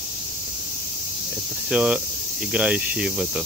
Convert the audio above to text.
Это все играющие в это.